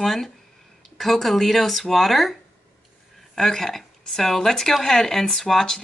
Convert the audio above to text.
One, Cocalitos Water. Okay, so let's go ahead and swatch